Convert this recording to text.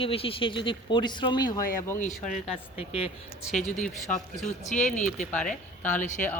বেশি সে যদি পরিশ্রমী হয় এবং ঈশ্বরের কাছ থেকে সে যদি সব কিছু চেয়ে নিতে পারে, তাহলে সে।